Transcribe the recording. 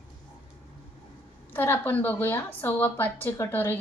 तर आपण बघूया 5.25ची कटोरी.